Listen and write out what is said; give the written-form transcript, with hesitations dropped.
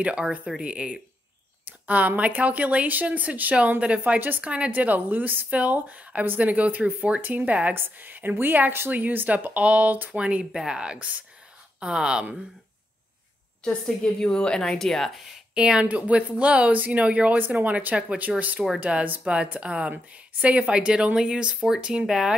To R38. My calculations had shown that if I just kind of did a loose fill, I was going to go through 14 bags, and we actually used up all 20 bags. Just to give you an idea. And with Lowe's, you know, you're always going to want to check what your store does, but say if I did only use 14 bags,